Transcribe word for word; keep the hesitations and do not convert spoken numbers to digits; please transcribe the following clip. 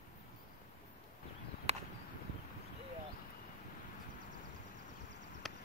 See ya.